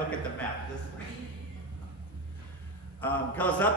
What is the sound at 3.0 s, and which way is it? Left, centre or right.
Speech, centre.